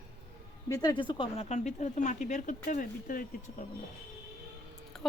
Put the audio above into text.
ভিতরে কিছু করবো না, কারণ ভিতরে তো মাটি বের করতে হবে, ভিতরে কিছু করবো না।